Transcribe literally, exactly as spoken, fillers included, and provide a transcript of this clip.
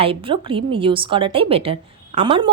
Eyebrow cream use করাটাই better আমার।